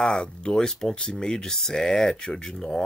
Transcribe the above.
2 pontos e meio de 7 ou de 9.